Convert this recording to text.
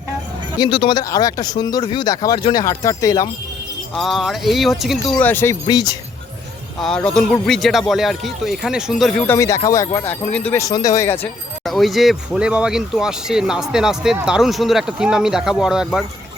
কিন্তু তোমাদের আরও একটা সুন্দর ভিউ দেখাবার জন্য হাঁটতে হাঁটতে এলাম। আর এই হচ্ছে কিন্তু সেই ব্রিজ, আর রতনপুর ব্রিজ যেটা বলে আর কি। তো এখানে সুন্দর ভিউটা আমি দেখাবো একবার। এখন কিন্তু বেশ সন্ধে হয়ে গেছে। ওই যে ভোলে বাবা কিন্তু আসছে নাচতে নাচতে, দারুণ সুন্দর একটা থিম আমি দেখাবো আরও একবার।